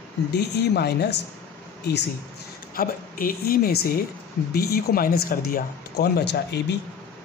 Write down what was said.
DE minus EC। अब AE में से BE को माइनस कर दिया तो कौन बचा, AB।